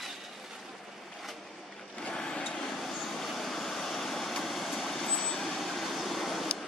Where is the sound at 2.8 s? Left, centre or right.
Centre.